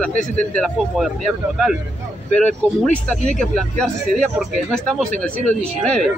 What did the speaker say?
La tesis de la posmodernidad como tal. Pero el comunista tiene que plantearse ese día porque no estamos en el siglo XIX.